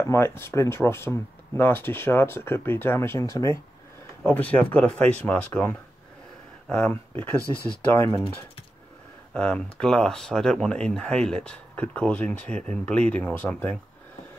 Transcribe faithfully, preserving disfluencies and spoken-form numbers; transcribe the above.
That might splinter off some nasty shards that could be damaging to me. Obviously I've got a face mask on, um, because this is diamond um, glass. I don't want to inhale it. It could cause in, in bleeding or something.